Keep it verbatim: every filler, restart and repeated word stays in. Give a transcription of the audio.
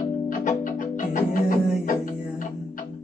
Yeah, yeah, yeah.